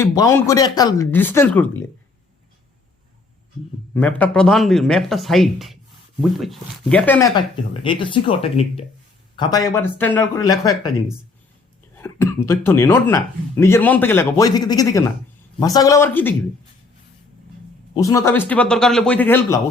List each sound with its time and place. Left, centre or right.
0.0 s speech: centre
3.9 s speech: centre
11.9 s speech: centre
17.9 s speech: centre